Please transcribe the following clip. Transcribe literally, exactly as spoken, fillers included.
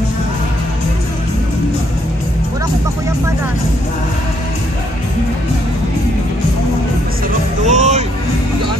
Wala ko pa kuya pa na. Sarap doy!